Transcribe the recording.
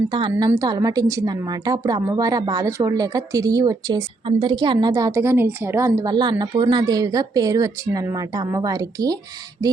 అన్నంతో అలమటించిందనమాట. అప్పుడు అమ్మవారు ఆ బాధ చూడలేక తిరిగి వచ్చేసి అందరికీ అన్నదాతగా నిలిచారు. అందువల్ల అన్నపూర్ణాదేవిగా పేరు వచ్చిందనమాట అమ్మవారికి.